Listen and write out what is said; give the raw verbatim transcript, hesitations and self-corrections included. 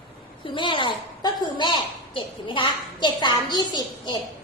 คือแม่อะไร ก็คือแม่เจ็ดถูกไหมคะเจ็ดสามยี่สิบเอ็ด